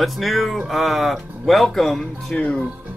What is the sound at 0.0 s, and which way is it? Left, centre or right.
Speech, centre.